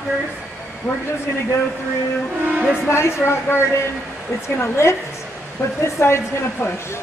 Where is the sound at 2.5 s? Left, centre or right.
Centre.